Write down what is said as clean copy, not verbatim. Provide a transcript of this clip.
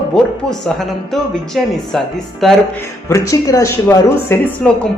ఓర్పు సహనంతో విజయాన్ని సాధిస్తారు. వృశ్చిక రాశి వారు శని శ్లోకం.